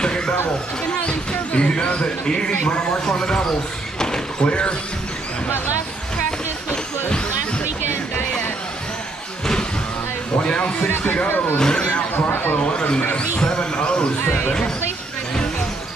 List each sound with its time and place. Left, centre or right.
0.0 s a sound: left
1.0 s speech: left
4.0 s a sound: centre
4.5 s speech: left
10.4 s a sound: left
11.2 s speech: left
11.5 s speech: left
12.3 s speech: left
12.7 s speech: left